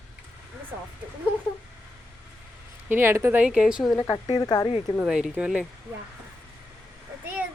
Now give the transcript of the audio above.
Soft. ഇനി അടുത്തതായി കേശു ഇതിനെ കട്ട് ചെയ്ത് കറി വെക്കുന്നതായിരിക്കും അല്ലേ? യാ.